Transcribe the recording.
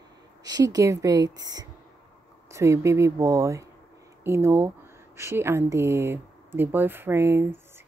She gave birth to a baby boy. You know, she and the boyfriends.